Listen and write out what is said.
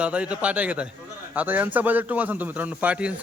आता इथं पाट्या घेत आहे. आता यांचा बजेट तुम्हाला सांगतो मित्रांनो, पाठी.